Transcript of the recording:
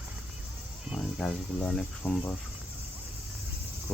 ওই গাছগুলো অনেক সুন্দর।